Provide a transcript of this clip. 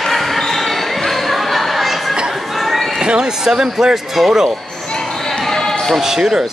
And only 7 players total from Shooterz.